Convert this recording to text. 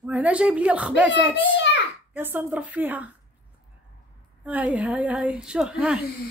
وهنا جايب لي الخبازات جالسة نضرب فيها. هاي هاي هاي، شوف ها.